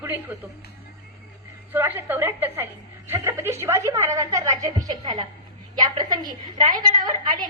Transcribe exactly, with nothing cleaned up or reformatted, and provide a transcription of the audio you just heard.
द्विगुणित होतो. सोळाशे चौऱ्याहत्तर साली छत्रपती शिवाजी महाराजांचा राज्याभिषेक झाला. या प्रसंगी रायगडावर आलेल्या.